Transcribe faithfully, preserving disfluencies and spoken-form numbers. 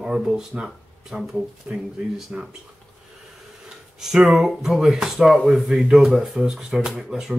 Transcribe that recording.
Horrible snap sample things, easy snaps. So probably start with the Dough Bear first because they make less room.